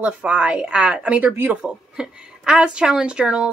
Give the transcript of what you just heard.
Qualify at, I mean, they're beautiful as challenge journals.